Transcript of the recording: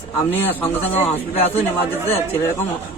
আপনি সঙ্গে সঙ্গে হসপিটালে আসুন, এমার্জেন্সিতে, ছেলে এরকম।